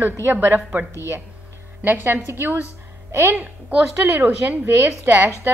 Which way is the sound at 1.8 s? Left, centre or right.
Right.